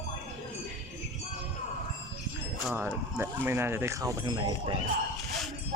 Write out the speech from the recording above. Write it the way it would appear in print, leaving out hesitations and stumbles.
ก็ไม่น่าจะได้เข้าไปข้างในแต่